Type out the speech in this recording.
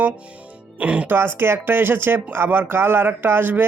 তো আজকে একটা এসেছে, আবার কাল আর একটা আসবে।